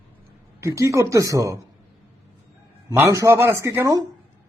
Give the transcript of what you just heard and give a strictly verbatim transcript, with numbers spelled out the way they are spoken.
তুই কি করতেছ? মাংস আবার আজকে কেন?